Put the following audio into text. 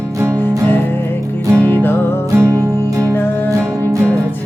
এক হৃদয়হীনার কাছে।